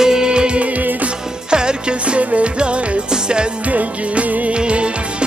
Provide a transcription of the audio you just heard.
Herkese veda et, sen de git.